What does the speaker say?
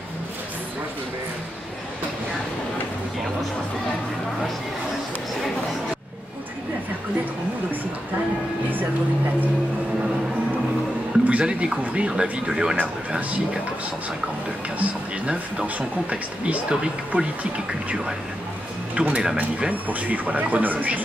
Il reçoit commande d'une vaste fresque céleste. Contribue à faire connaître au monde occidental les œuvres de Platon. Vous allez découvrir la vie de Léonard de Vinci, 1452-1519, dans son contexte historique, politique et culturel. Tournez la manivelle pour suivre la chronologie.